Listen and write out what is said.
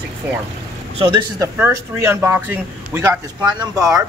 Form. So this is the first three unboxing. We got this Platinum Barb.